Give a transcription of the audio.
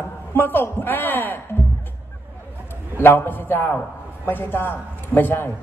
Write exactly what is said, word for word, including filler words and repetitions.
มาส่งพุทธ แม่ เราไม่ใช่เจ้า ไม่ใช่เจ้า ไม่ใช่